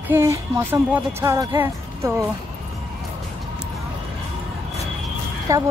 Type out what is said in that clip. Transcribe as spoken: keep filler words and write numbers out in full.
हैं, मौसम बहुत अच्छा हो रखा है, तो क्या बोल।